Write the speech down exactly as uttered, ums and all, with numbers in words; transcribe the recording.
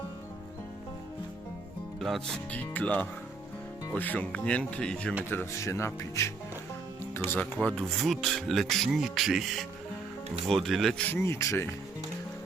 Plac Dietla osiągnięty. Idziemy teraz się napić do zakładu wód leczniczych, wody leczniczej.